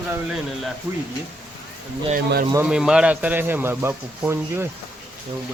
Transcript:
લઈને એટલે આ સુઈ ગઈ. અને મારી મમ્મી માળા કરે છે, મારા બાપુ ફોન જોઈ એવું.